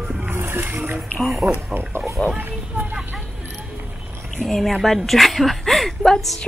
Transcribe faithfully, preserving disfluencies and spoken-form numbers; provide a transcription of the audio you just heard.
Oh, oh, oh, oh, oh. Yeah, me a bad driver. Bad.